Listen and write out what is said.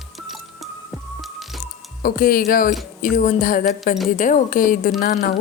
Okay, ಈಗ ಇದು ಒಂದು ಹದಕ್ಕೆ ಬಂದಿದೆ. ಓಕೆ, ಇದನ್ನು ನಾವು.